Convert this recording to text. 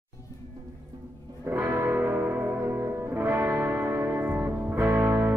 (no speech)